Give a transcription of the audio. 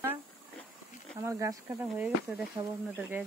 আমার ঘাস কাটা হয়ে গেছে, দেখাবো আপনাদেরকে।